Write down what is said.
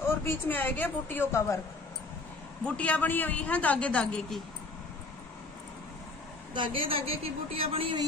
और बीच में आएगा बूटियों का वर्क। बूटियां बनी हुई है धागे धागे की, धागे धागे की बूटियां बनी हुई।